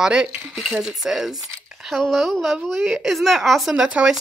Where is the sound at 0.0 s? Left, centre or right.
Centre.